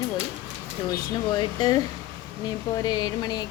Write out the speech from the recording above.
പോയി. ട്യൂഷന് പോയിട്ട് ഇനിയിപ്പോൾ ഒരു 7 മണിയൊക്കെ.